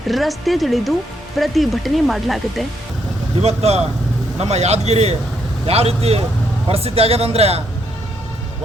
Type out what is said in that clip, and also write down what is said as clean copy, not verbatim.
ರಸ್ತೆ ತಡೆದು ಪ್ರತಿಭಟನೆ ಮಾಡಲಾಗುತ್ತೆ. ಇವತ್ತು ನಮ್ಮ ಯಾದಗಿರಿ ಯಾವ ರೀತಿ ಪರಿಸ್ಥಿತಿ ಆಗ್ಯದಂದ್ರೆ.